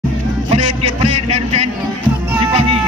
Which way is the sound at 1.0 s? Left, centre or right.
Centre.